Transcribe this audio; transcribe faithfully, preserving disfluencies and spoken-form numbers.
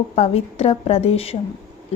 పవిత్ర ప్రదేశం.